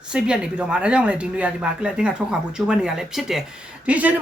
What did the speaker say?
စိတ်ပြက်နေပြီးတော့မှဒါကြောင့်လည်းဒီနွေရာသီမှာကလပ်အသင်းကထွက်ခွာဖို့ကြိုးပမ်းနေရလဲဖြစ်တယ်။ဒီအချိန်။